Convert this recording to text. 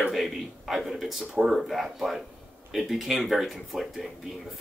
Their baby. I've been a big supporter of that, but it became very conflicting being the